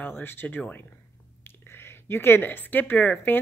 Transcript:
to join. You can skip your